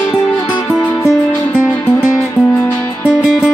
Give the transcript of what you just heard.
(no speech)